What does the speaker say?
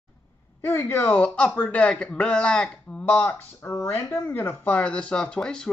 Here we go, Upper Deck Black Box Random. Gonna fire this off twice.